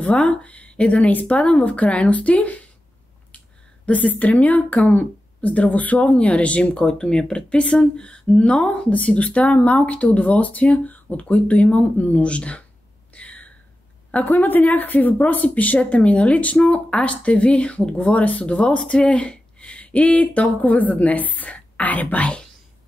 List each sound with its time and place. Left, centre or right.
0.0 s speech: left
3.8 s speech: left
6.8 s speech: centre
13.1 s a sound: left
14.1 s speech: left